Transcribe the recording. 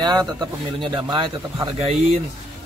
Tetap pemilunya damai, tetap hargain.